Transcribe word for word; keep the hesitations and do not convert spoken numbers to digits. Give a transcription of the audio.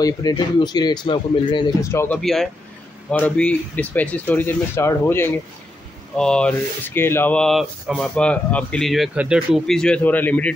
ये प्रिंटेड भी उसी रेट्स में आपको मिल रहे हैं। देखिए स्टॉक अभी आए और अभी डिस्पैचेस थोड़ी देर में स्टार्ट हो जाएंगे। और इसके अलावा हमारे पास आपके लिए जो है खद्दर टू पीस जो है थोड़ा लिमिटेड।